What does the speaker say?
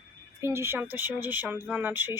50 82 na 30.